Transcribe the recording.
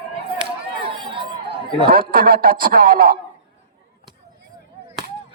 పూర్తిగా టచ్ కావాలా?